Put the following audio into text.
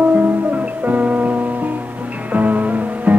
(no speech)